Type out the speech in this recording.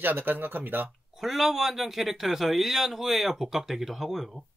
않을까 생각합니다. 콜라보 한정 캐릭터에서 1년 후에야 복각되기도 하고요.